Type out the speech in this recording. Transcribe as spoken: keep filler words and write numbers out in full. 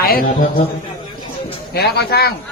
แพ้ก็ช่าง